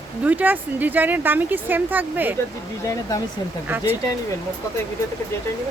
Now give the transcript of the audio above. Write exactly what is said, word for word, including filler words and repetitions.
দুইটা ডিজাইনের দামই কি সেম থাকবে? দুইটা ডিজাইনের দামই সেম থাকবে। আচ্ছা। যেইটাই নেবেন, মোট কথা এই ভিডিও থেকে যেটাই নেবেন।